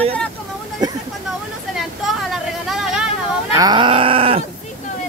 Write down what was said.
Pero como uno dice, cuando a uno se le antoja la regalada gana, ¿va? Ah.